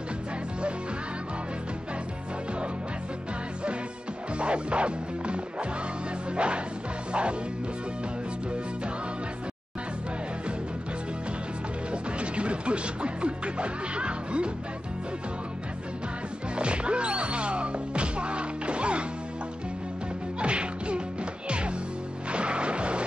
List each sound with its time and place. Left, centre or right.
4.4 s music: right
11.9 s music: right
16.5 s music: right
20.3 s music: right